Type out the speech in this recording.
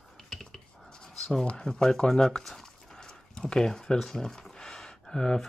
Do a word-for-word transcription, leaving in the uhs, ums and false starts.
So if I connect, okay, firstly, uh,